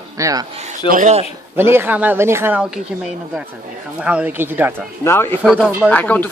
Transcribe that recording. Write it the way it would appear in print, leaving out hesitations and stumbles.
Ja. Maar wanneer gaan we nou een keertje mee naar darten? We gaan we een keertje darten. Nou, Vond je het altijd leuk of hij kwam niet?